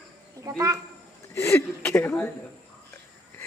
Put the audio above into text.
কথা।